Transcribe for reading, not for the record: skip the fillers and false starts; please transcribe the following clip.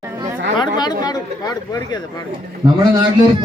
നമ്മുടെ നാട്ടിലൊരു.